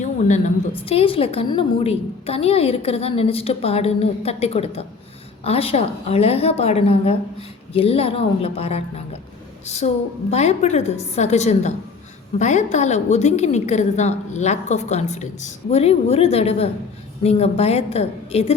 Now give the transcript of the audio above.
உன்னை நம்பு. ஸ்டேஜில் கண்ணை மூடி தனியாக இருக்கிறதா நினச்சிட்டு பாடுன்னு தட்டி கொடுத்தா. ஆஷா அழகாக பாடினாங்க. எல்லாரும் அவங்கள பாராட்டினாங்க. ஸோ பயப்படுறது சகஜம்தான். பயத்தால் ஒதுங்கி நிற்கிறது தான் lack of confidence. ஒரே ஒரு தடவை நீங்கள் பயத்தை எதிர்.